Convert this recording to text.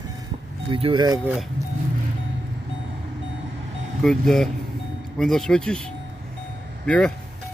We do have good window switches, mirror.